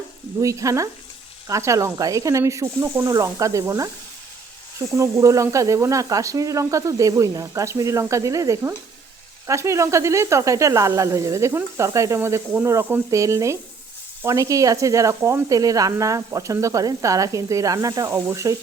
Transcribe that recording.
দুইখানা কাঁচা লঙ্কা। এখানে আমি শুকনো কোনো লঙ্কা দেবো না, শুকনো গুঁড়ো লঙ্কা দেবো না, কাশ্মীরি লঙ্কা তো দেবই না। কাশ্মীরি লঙ্কা দিলে দেখুন, কাশ্মীরি লঙ্কা দিলে তরকারিটা লাল লাল হয়ে যাবে। দেখুন তরকারিটার মধ্যে কোনো রকম তেল নেই। অনেকেই আছে যারা কম তেলে রান্না পছন্দ করেন, তারা কিন্তু এই রান্নাটা অবশ্যই।